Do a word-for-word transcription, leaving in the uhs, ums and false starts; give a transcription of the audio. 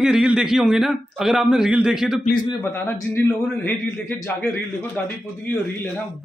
ये रील देखी होंगी ना, अगर आपने रील देखी है तो प्लीज़ मुझे बताना। जिन जिन लोगों ने नहीं रील देखी जाके रील देखो, दादी पोती की जो रील है ना।